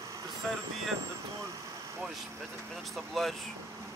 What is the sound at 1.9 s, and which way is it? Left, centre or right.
Vehicle, centre.